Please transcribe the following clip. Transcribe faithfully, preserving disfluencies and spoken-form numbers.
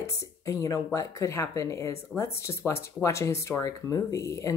You know, what could happen is let's just watch, watch a historic movie. And